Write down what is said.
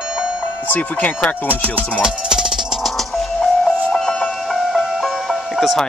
Let's see if we can't crack the windshield some more. I think that's high